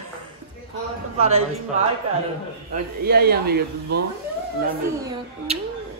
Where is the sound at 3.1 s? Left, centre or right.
Right.